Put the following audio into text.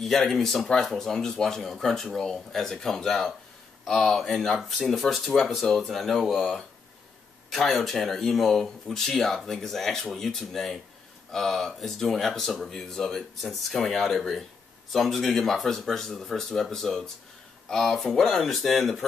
You gotta give me some price point, so I'm just watching it on Crunchyroll as it comes out. And I've seen the first two episodes, and I know Kaio-chan or Emo Uchiha, I think is the actual YouTube name, is doing episode reviews of it since it's coming out every. So I'm just gonna give my first impressions of the first two episodes. From what I understand, the